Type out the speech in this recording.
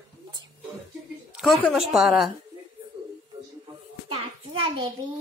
Koliko imaš para? Tako da ne bi.